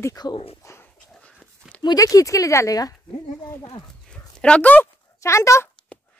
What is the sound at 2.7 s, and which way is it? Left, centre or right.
Speech, left.